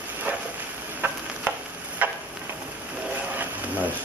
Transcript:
Nice.